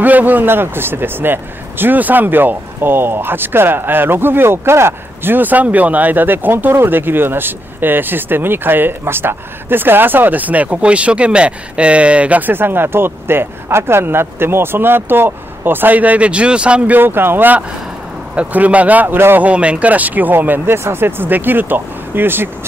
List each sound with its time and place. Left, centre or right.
0.0 s speech: right
16.9 s speech: right
19.1 s speech: right
19.4 s speech: centre; by 22.5 s right